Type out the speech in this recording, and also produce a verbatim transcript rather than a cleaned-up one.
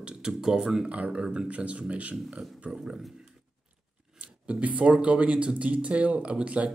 To govern our urban transformation uh, program. But before going into detail, I would like